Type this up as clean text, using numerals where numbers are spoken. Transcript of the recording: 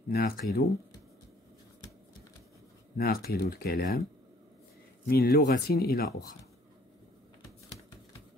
ناقل الكلام من لغة إلى أخرى.